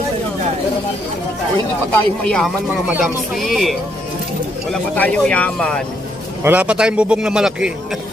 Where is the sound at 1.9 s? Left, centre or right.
Centre.